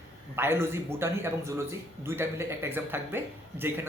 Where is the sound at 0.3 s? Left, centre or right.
Centre.